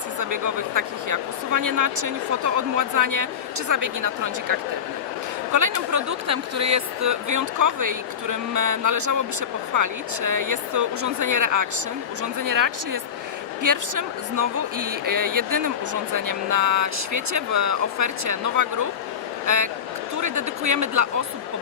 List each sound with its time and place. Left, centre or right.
0.2 s speech: right